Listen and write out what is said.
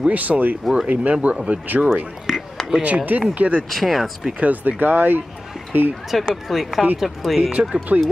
Recently were a member of a jury, but you didn't get a chance because the guy, he took a plea, copped a plea. He took a plea.